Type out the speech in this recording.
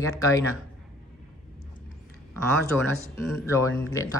Get key nè. Đó, rồi điện thoại.